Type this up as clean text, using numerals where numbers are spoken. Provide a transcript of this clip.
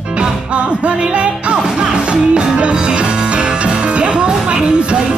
Honey, lay off my shoes and don't you step on my blue suede.